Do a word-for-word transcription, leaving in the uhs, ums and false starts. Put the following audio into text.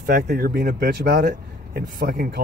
The fact that you're being a bitch about it and fucking calling.